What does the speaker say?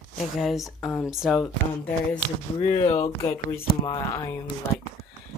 Hey guys, there is a real good reason why I am like